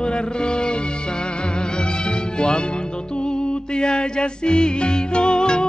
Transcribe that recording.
A rosas cuando tú te hayas ido.